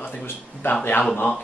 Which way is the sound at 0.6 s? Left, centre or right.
Left.